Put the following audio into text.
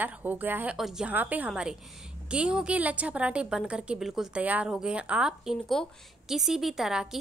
हो गया है और यहाँ पे हमारे गेहूं के लच्छा पराठे बन करके बिल्कुल तैयार हो गए हैं। आप इनको किसी भी तरह की